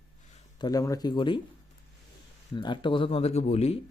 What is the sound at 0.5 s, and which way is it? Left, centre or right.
Speech, centre.